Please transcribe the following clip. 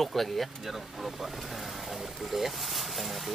Jeruk lagi ya. Jeruk lupa. Nah, lanjut dulu ya. Kita mati.